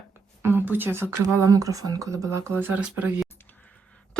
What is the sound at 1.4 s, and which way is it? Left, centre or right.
Speech, right.